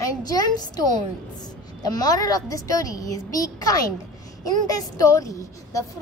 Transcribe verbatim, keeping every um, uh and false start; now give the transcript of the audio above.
And gemstones. The moral of the story is be kind. In this story, the